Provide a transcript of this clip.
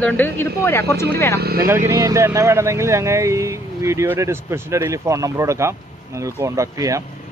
അതുകൊണ്ട് ഇത് പോരാ, കുറച്ചും കൂടി വേണം. നിങ്ങൾക്കിനി എന്റെ എണ്ണ വേണമെങ്കിൽ ഞങ്ങൾ ഈ വീഡിയോയുടെ ഡിസ്ക്രിപ്ഷന്റെ ഇടയിൽ ഫോൺ നമ്പർ കൊടുക്കാം, നിങ്ങൾ കോൺടാക്ട് ചെയ്യാം.